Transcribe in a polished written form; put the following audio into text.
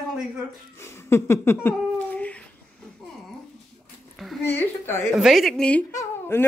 Liever. Wie is het eigenlijk? Weet ik niet.